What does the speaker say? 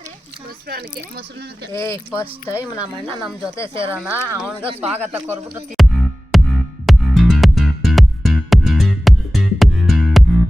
ಏ, first time ನಮ್ಮ ಅಣ್ಣ ನಮ್ಮ ಜೊತೆ ಸೇರೋಣ, ಅವನ್ಗ ಸ್ವಾಗತ ಕೊರ್ಬಿಟ್ಟು.